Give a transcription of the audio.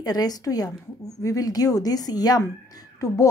Raised to m. We will give this m to both.